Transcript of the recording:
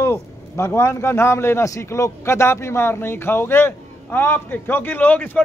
भगवान का नाम लेना सीख लो, कदापि मार नहीं खाओगे आपके, क्योंकि लोग इसको।